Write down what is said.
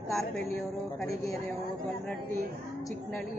ಕಾರ್ಪೆಳ್ಳಿಯವರು, ಕಡಿಗೇರಿಯವರು, ಗೊಲ್ಲರಟ್ಟಿ, Chikkanahalli.